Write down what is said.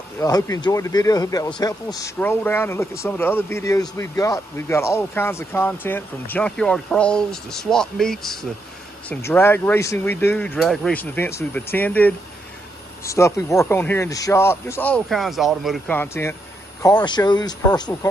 I hope you enjoyed the video. I hope that was helpful. Scroll down and look at some of the other videos we've got. We've got all kinds of content from junkyard crawls to swap meets, to some drag racing we do, drag racing events we've attended, stuff we work on here in the shop, just all kinds of automotive content, car shows, personal car.